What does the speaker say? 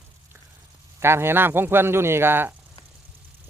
การให้น้ำของเพื่อนอยู่นี่ก็